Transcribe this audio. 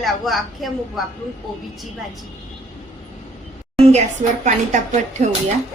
व अख्खे मूग वापरून कोबीची भाजी. गॅसवर पाणी तापत ठेवूया.